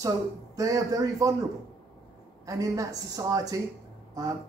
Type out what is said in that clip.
So they are very vulnerable. And in that society,